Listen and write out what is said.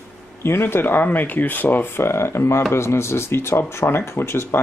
Unit that I make use of in my business is the TobTronic, which is by